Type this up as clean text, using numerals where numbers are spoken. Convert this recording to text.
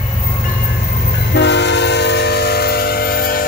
(no speech)